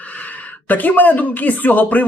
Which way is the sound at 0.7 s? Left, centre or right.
Left.